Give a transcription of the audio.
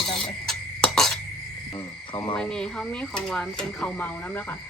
ข้าวเม่า มื้อนี้เฮามีของหวานเป็นข้าวเม่านำเด้อค่ะ